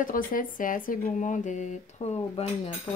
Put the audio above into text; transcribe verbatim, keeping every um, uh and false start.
Cette recette, c'est assez gourmande et trop bonne pour.